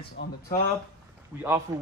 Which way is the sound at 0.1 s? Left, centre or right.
Left.